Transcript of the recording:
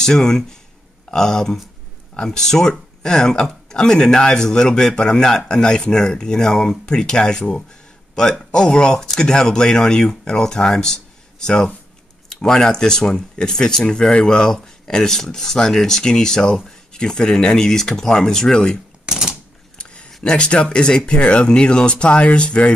Soon. I'm into knives a little bit, but I'm not a knife nerd. You know, I'm pretty casual. But overall, it's good to have a blade on you at all times. So why not this one? It fits in very well, and it's slender and skinny, so you can fit it in any of these compartments, really. Next up is a pair of needle nose pliers. Very,